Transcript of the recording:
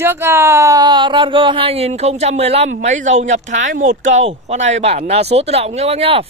Chiếc Ranger 2015 máy dầu nhập Thái một cầu. Con này bản số tự động nhé bác nhá.